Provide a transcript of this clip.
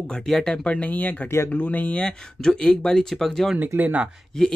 घटिया टेम्पर नहीं है, घटिया ग्लू नहीं है जो एक बार ही चिपक जाए और निकले ना। ये।